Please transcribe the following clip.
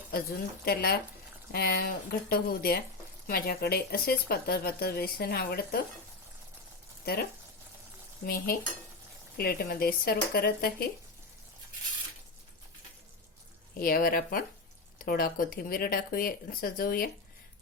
अजून त्याला घट्ट होऊ द्या. माझ्याकडे असेच पातळ पातळ बेसन आवडतं, तर मी हे प्लेटमध्ये सर्व करत आहे. यावर आपण थोडा कोथिंबीर टाकूया, सजवूया.